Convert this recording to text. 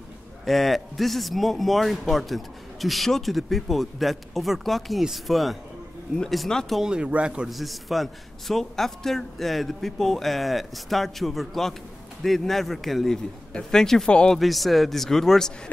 This is more important to show to the people that overclocking is fun. It's not only records, it's fun. So after the people start to overclock, they never can leave it. Thank you for all these good words.